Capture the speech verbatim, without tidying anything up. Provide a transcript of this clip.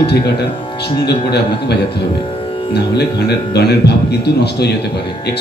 ঠেকাটা সুন্দর করে আপনাকে বাজাতে হবে, না হলে গানের গানের ভাব কিন্তু নষ্ট হয়ে যেতে পারে।